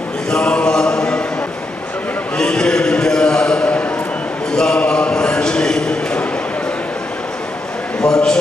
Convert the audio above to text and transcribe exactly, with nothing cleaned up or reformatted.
Nizamabad Kendriya Vidyalaya Nizamabad బ్రాంచ్ని.